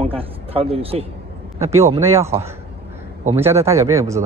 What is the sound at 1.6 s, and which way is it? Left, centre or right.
Speech, centre.